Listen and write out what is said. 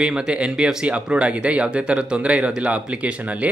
ಮತ್ತೆ NBFC approved ಆಗಿದೆ. ಯಾವುದೇ ತರ ತೊಂದರೆ ಇರೋದಿಲ್ಲ ಅಪ್ಲಿಕೇಶನ್ ಅಲ್ಲಿ.